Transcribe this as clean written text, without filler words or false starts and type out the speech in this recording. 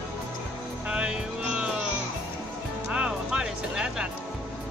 係喎，好，開嚟食啦一陣。